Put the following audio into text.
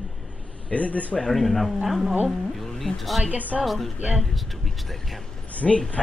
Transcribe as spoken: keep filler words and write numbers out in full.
Is it this way? I don't even know. I don't know. You'll need to sneak Oh, I guess so, past those yeah. bandits to reach their camp. Sneak.